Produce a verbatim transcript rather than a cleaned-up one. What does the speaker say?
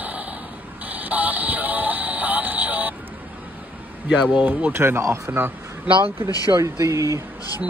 Yeah, well, we'll turn that off for now. Now I'm gonna show you the small.